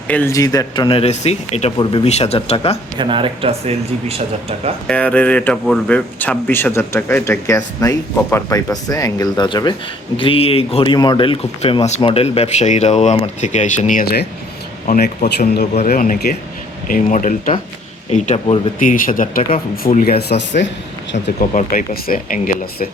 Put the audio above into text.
LG 1.5 টনের AC, এটা পড়বে 20,000 টাকা। এখানে আরেকটা আছে এলজি 20,000 টাকা। এয়ারের এটা পড়বে 26,000 টাকা, এটা গ্যাস নাই, কপার পাইপ আছে, অ্যাঙ্গেল দেওয়া যাবে। গ্রি এই ঘড়ি মডেল খুব ফেমাস মডেল, ব্যবসায়ীরাও আমার থেকে এসে নিয়ে যায়, অনেক পছন্দ করে অনেকে এই মডেলটা। এইটা পড়বে 30,000 টাকা, ফুল গ্যাস আছে, সাথে কপার পাইপ আছে, অ্যাঙ্গেল আছে।